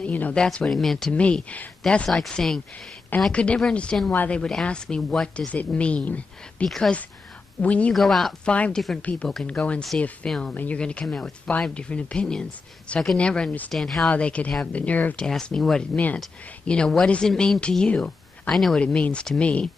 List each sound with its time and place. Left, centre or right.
0.0 s speech: centre
1.1 s speech: centre
4.1 s a woman's voice: left
4.4 s speech: centre
5.5 s speech: centre
7.9 s speech: centre
8.5 s speech: centre
13.7 s speech: centre
14.1 s speech: centre
15.1 s speech: centre
18.5 s speech: centre
18.8 s speech: centre